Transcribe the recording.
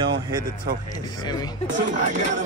On head to toe. You feel me?